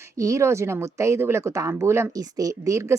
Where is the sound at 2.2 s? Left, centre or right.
Right.